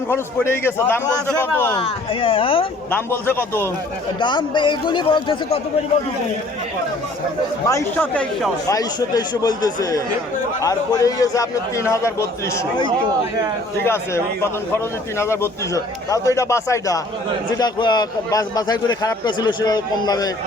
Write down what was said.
খরচ পড়েই গেছে। দাম বলছে কত? হ্যাঁ। দাম বলছে কত? দাম এইগুলি বলতেছে কত করে বলতেছে? 2200 2300। 2200 2300 বলতেছে, আর পড়েই গেছে আপনার 3000 3200। ঠিক আছে, উৎপাদন খরচ 3000 3200। তাও তো এটা বাছাইটা যেটা বাছাই করে খারাপটা ছিল সেটা কম দামে।